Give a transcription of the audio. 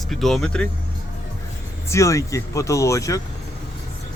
Спідометри. Ціленький потолочок.